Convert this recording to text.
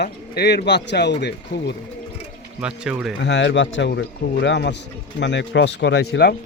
এর বাচ্চা উড়ে, খুব উড়ে। বাচ্চা উড়ে? হ্যাঁ, এর বাচ্চা উড়ে, খুব উড়ে। আমার মানে ক্রস করাইছিলাম।